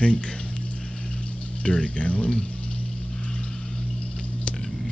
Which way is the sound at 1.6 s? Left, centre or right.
Left.